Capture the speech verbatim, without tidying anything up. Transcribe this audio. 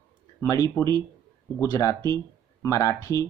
Manipuri, Gujarati, Marathi.